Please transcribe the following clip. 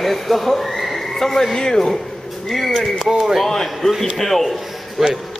Let's go somewhere new. New and boring. Fine, Booty Hill. Wait.